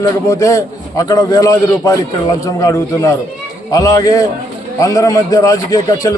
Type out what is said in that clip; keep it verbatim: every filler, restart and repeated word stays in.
లేకపోతే అక్కడ వేలాది రూపాయలు ఇక్కడ లంచంగా అడుగుతున్నారు. అలాగే అందరి మధ్య రాజకీయ కక్షలు.